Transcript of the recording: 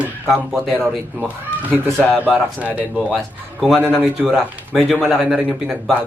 Kampo Terorismo dito sa barracks natin bukas. Kung ano nang itsura. Medyo malaki na rin yung pinagbago.